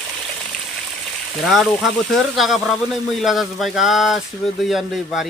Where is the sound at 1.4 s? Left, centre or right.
Centre.